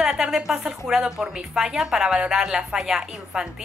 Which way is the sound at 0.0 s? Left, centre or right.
Centre.